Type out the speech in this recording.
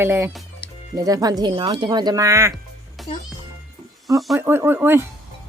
เลย เดี๋ยวจะพรจะเห็นน้องจะพรจะมา โอ้ยโอ้ยโอ้ยโอ้ยโอ้ย